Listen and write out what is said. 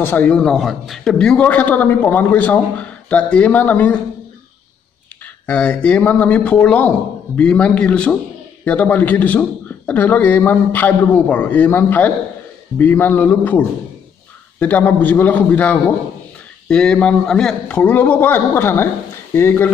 4ও 9 হয়। এতিয়া বিয়োগৰ ক্ষেত্ৰত আমি প্ৰমাণ কৰি চাওঁ। তা এ মান আমি 4 লওঁ, বি মান কি লৈছোঁ ইয়াতে মই লিখি দিছোঁ। ধৰি লওক এ মান 5 ল'বও পাৰোঁ, এ মান 5, বি মান ল'লোঁ 4, তেতিয়া আমাৰ বুজিবলৈ সুবিধা হ'ব। এ মান আমি 4 ল'ব পাৰোঁ, একো কথা নাই। A equal.